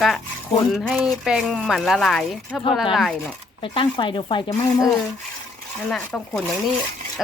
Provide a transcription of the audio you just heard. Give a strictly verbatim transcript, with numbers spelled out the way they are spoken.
ก็คนให้แป้งมันละลาย ถ้าบ่ละลายน่ะ ไปตั้งไฟเดี๋ยวไฟจะไหม้หม้อ เออนั่นน่ะต้องคนอย่างนี้